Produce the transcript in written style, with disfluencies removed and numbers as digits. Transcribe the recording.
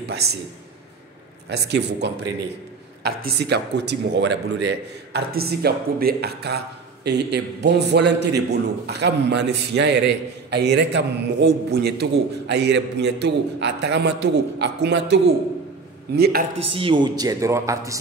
Passer. Est-ce que vous comprenez? Artiste ka ko ti mɔgɔ wɛrɛ bolo dɛ. Artiste ka ko bɛ a ka bonne volonté de bolo, a ka maanifinya yɛrɛ, a yɛrɛ ka mɔgɔw bonyacogo, a yɛrɛ bonyacogo, a tagamacogo, a kumacogo. Ni artiste y'o jɛ dɔrɔn, artiste.